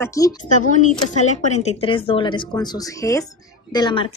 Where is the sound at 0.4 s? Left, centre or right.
Left.